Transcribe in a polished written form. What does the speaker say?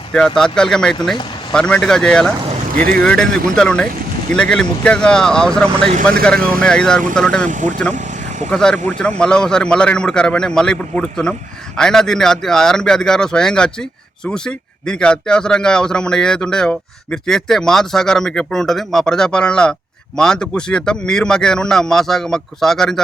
తాత్కాలికం అవుతున్నాయి, పర్మనెంట్గా చేయాలా. 7-8 గుంతలు ఉన్నాయి. ఇళ్ళకెళ్ళి ముఖ్యంగా అవసరం ఉన్నాయి, ఇబ్బందికరంగా ఉన్నాయి. 5-6 గుంతలు ఉంటే మేము పూడ్చినాం. ఒక్కసారి పూడ్చినాం, మళ్ళీ ఒకసారి మళ్ళీ 2-3 ఖరాబ్ అయినాయి, మళ్ళీ ఇప్పుడు పూడుస్తున్నాం. అయినా దీన్ని ఆర్అండ్బి అధికారులు స్వయంగా వచ్చి చూసి దీనికి అత్యవసరంగా అవసరం ఉన్న ఏదైతే ఉన్నాయో మీరు చేస్తే మా సహకారం మీకు ఎప్పుడు ఉంటుంది. మా ప్రజాపాలనలో మా అంత కృషి చేస్తాం. మీరు మాకు ఏదైనా ఉన్నా మాకు సహకరించాలి.